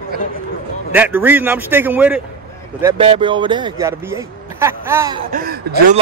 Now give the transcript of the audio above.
That the reason I'm sticking with it, because that bad boy over there got a V8. Just